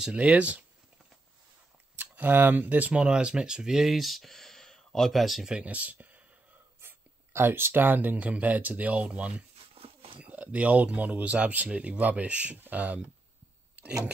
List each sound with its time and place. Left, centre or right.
0.0 s speech: centre
2.0 s speech: right; by 5.5 s centre
5.5 s speech: right
6.8 s speech: right